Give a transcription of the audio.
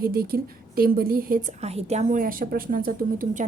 हे देखील टेंबली हेच आहे. त्यामुळे अशा प्रश्नांचा तुम्ही तुमच्या